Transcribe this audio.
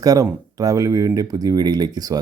നമസ്കാരം, ട്രാവൽ വ്യൂവിന്റെ പുതിയ വീഡിയോയിലേക്ക് സ്വാഗതം.